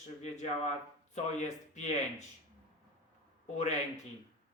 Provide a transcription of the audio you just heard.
Wiedziała, co jest 5 u ręki.